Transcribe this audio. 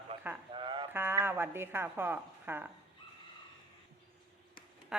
ค่ะ ครับ ค่ะสวัสดีค่ะพ่อค่ะ